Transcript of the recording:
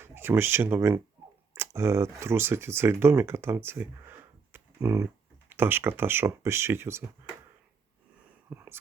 Якимось чином він трусить цей домик, а там цей пташка та, що пищить оце.